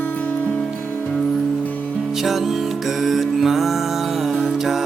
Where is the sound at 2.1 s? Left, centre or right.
Centre.